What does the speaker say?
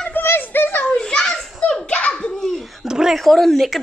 Ще са ужасно гадни! Добре, хора, нека.